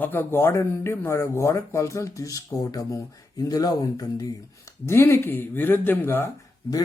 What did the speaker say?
ఒక గోడ నుండి మరో గోడ కొలతలు తీసుకోవటము ఇందులో ఉంటుంది. దీనికి విరుద్ధంగా.